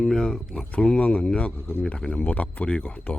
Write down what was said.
불멍은요 그겁니다. 그냥 모닥 뿌리고 또.